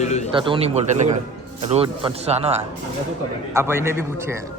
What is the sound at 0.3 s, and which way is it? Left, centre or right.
Speech, centre.